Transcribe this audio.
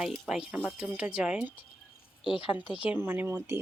পায়খানা বাথরুমটা জয়েন্ট, এখান থেকে মানে মধ্যে।